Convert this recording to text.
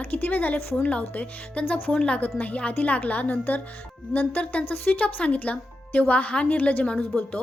किती वेळ झाले फोन लावतोय, त्यांचा फोन लागत नाही. आधी लागला, नंतर नंतर त्यांचा स्विच ऑफ सांगितला. तेव्हा हा निर्लज्ज माणूस बोलतो.